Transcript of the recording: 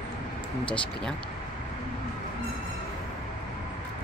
이 자식 그냥.